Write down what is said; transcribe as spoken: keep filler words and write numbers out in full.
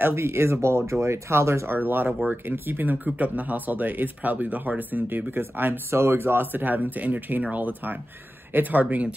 Ellie is a ball of joy. Toddlers are a lot of work, and keeping them cooped up in the house all day is probably the hardest thing to do because I'm so exhausted having to entertain her all the time. It's hard being a